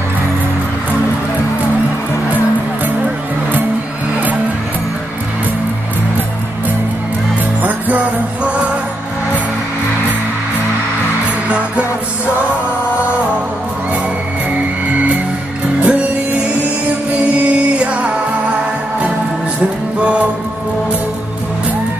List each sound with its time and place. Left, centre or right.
11.4 s music: right
14.5 s music: right
20.0 s music: right